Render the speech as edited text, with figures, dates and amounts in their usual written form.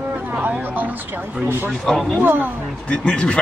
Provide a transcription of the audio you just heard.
All those jellyfish. Whoa.